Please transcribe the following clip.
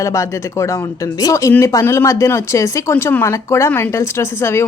బాధ్యత కూడా ఉంటుంది. సో ఇన్ని పనుల మధ్యన వచ్చేసి కొంచెం మనకు కూడా మెంటల్ స్ట్రెస్సెస్ అవి.